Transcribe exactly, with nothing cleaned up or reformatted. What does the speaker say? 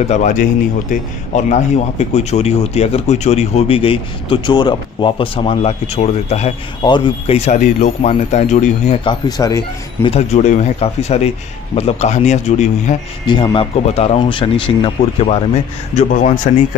दरवाजे ही नहीं होते और ना ही वहाँ पे कोई चोरी होती है। अगर कोई चोरी हो भी गई तो चोर वापस सामान ला के छोड़ देता है। और भी कई सारी लोक मान्यताएं जुड़ी हुई हैं, काफ़ी सारे मिथक जुड़े हुए हैं, काफ़ी सारे मतलब कहानियाँ जुड़ी हुई हैं। जी हाँ, मैं आपको बता रहा हूँ शनि शिंगणापुर के बारे में, जो भगवान शनि का।